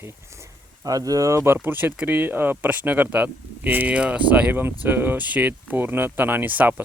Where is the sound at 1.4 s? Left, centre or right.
Right.